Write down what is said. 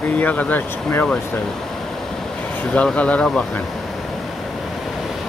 Kıyıya kadar çıkmaya başladı. Şu dalgalara bakın.